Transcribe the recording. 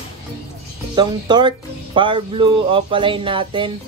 Itong Torque Power Blue Opaline natin.